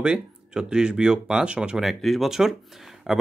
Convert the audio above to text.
হবে 36 বিয়োগ 5 সমান সমান 31 বছর। আবার।